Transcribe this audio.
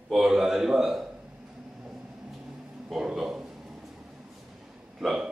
Por la derivada. Por 2. Claro.